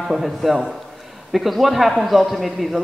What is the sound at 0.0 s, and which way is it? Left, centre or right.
A man's voice, centre.